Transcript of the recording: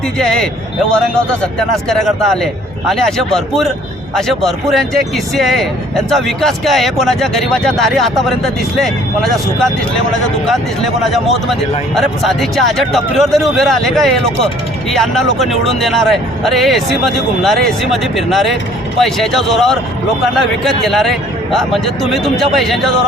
जे आहे हे वरणगावचा सत्यानाश करण्याकरता आले आणि असे भरपूर यांचे किस्से आहे. यांचा विकास काय आहे? कोणाच्या गरिबाच्या दारी आतापर्यंत दिसले? कोणाच्या सुखात दिसले, कोणाच्या दुःखात दिसले, कोणाच्या मौतमध्ये? अरे, साधी चहाच्या टपरीवर तरी उभे राहिले का हे लोक की यांना लोक निवडून देणार आहे? अरे, हे एसीमध्ये घुमणारे, एसीमध्ये फिरणारे, पैशाच्या जोरावर लोकांना विकत घेणारे. हा, म्हणजे तुम्ही तुमच्या पैशांच्या जोरावर.